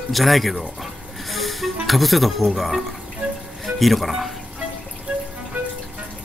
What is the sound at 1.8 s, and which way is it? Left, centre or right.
Speech, centre.